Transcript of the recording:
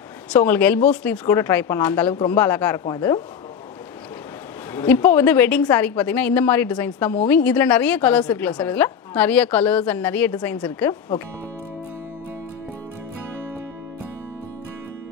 So உங்களுக்கு elbow sleeves கூட try பண்ணலாம். அந்த அளவுக்கு ரொம்ப அழகாக இருக்கும் இது. இப்போ வந்து வெட்டிங் சாரிக்கு பார்த்தீங்கன்னா இந்த மாதிரி டிசைன்ஸ் தான் மூவிங். இதில் நிறைய கலர்ஸ் இருக்குல்ல சார்? இதில் நிறைய கலர்ஸ் அண்ட் நிறைய டிசைன்ஸ் இருக்குது. ஓகே.